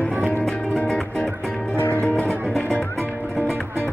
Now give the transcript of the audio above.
(no speech)